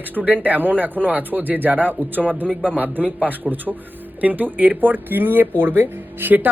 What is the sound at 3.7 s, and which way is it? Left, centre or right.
Speech, centre.